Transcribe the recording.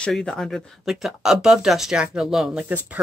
Show you the under, like the above dust jacket alone, like this.